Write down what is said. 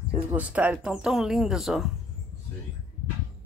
Vocês gostaram? Estão tão lindas, ó. Sim.